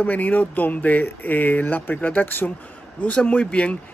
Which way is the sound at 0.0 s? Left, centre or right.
Left.